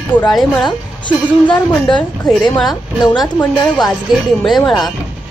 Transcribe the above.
कोराळेमळा, शुभझुंजार Mandal खैरेमळा, Navnath Mandal Wajge डिंबळेमळा.